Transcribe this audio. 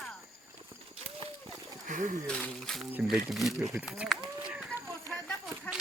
Can make the video.